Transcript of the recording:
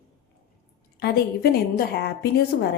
അതെ, ഇവൻ എന്തോ ഹാപ്പി ന്യൂസ് പറയാൻ.